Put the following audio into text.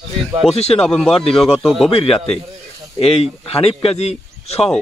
25শে November দিবাগত গভীর রাতে এই হানিফ কাজী সহ